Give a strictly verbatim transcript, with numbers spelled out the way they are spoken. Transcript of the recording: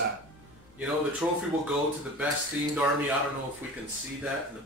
You know, the trophy will go to the best themed army. I don't know if we can see that in the